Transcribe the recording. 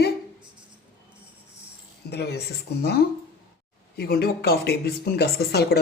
ఇందులో వేసేసుకుందాం. ఇదిగోండి ఒక half table spoon గసగసాలు కూడా.